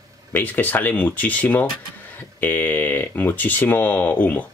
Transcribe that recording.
Veis que sale muchísimo, muchísimo humo.